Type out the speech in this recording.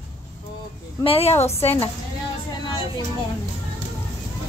Media docena. Media docena de limón.